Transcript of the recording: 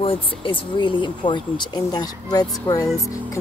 Woods is really important in that red squirrels can